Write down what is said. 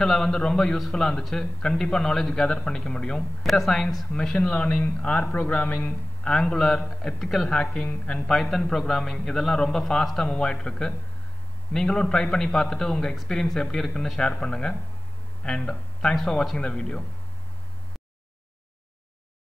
வந்து ரொம்ப யூஸ்ஃபுல்லாக இருந்துச்சு. கண்டிப்பாக நாலேஜ் கேதர் பண்ணிக்க முடியும். Data science, machine learning, R programming, Angular, ethical hacking and Python programming இதெல்லாம் ரொம்ப ஃபாஸ்ட்டாக மூவ் ஆகிட்டுருக்கு. நீங்களும் ட்ரை பண்ணி பார்த்துட்டு உங்கள் எக்ஸ்பீரியன்ஸ் எப்படி இருக்குன்னு ஷேர் பண்ணுங்கள். And thanks for வாட்சிங் the video.